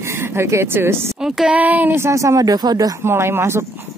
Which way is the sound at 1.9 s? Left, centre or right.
Right.